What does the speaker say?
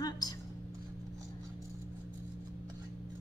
That.